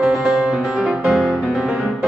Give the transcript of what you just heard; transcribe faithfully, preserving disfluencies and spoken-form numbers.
(no speech)